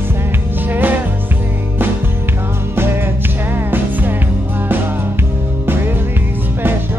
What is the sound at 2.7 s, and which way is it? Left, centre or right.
Music, right.